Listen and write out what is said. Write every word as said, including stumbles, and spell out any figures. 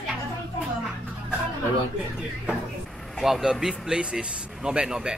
Wow, the beef place is not bad, not bad.